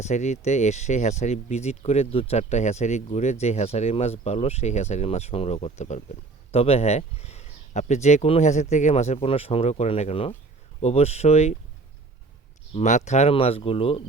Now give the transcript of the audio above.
হ্যাচারিতে এসে hatchery visit করে দু চারটা হ্যাচারি ঘুরে যে হ্যাচারির মাছ ভালো সেই হ্যাচারির মাছ সংগ্রহ করতে পারবেন। তবে হ্যাঁ, আপনি যে কোনো হ্যাচারি থেকে মাছের পোনা সংগ্রহ করেন না কেন, অবশ্যই মাথার মাছগুলো।